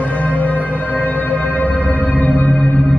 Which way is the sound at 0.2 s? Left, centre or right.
Left.